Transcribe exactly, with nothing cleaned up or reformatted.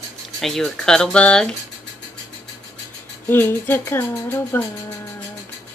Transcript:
Are you a cuddle bug? He's a cuddle bug.